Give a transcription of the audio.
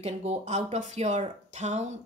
You can go out of your town.